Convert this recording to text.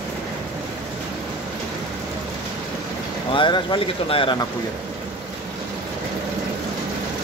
Ο αέρας, βάλει και τον αέρα να ακούγεται.